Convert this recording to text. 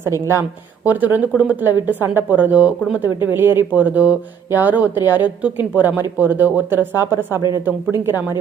சரிங்களா? ஒருத்தர் வந்து குடும்பத்தில் விட்டு சண்டை போடுறதோ, குடும்பத்தை விட்டு வெளியேறி போகிறதோ, யாரோ ஒருத்தர் யாரையோ தூக்கின்னு போகிற மாதிரி போகிறதோ, ஒருத்தர் சாப்பிட்ற சாப்பிட ஒருத்தவங்க பிடிங்கிற மாதிரி.